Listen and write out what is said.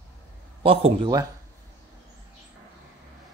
Quá khủng chứ các bác.